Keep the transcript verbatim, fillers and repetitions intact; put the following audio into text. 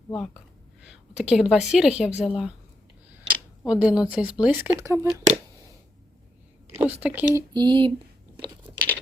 Лак. Отаких два сірих я взяла. Один оцей з блискітками. Ось такий. І.